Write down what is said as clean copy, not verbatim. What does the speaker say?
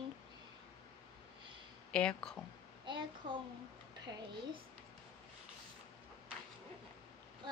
Aircon. Aircon, please.